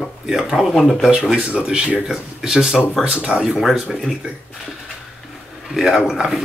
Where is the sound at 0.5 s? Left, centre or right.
Centre.